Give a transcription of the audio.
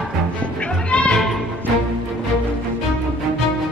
Come again!